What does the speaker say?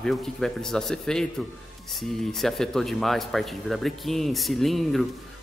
Ver o que que vai precisar ser feito, se afetou demais parte de virabrequim, cilindro.